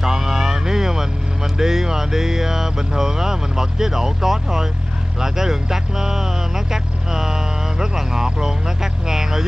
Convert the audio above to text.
Còn nếu như mình đi mà đi bình thường á, mình bật chế độ coast thôi là cái đường cắt nó cắt rất là ngọt luôn, nó cắt ngang ở.